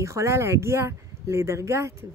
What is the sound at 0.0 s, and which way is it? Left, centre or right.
Speech, right.